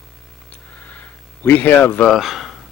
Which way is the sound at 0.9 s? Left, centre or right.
Left.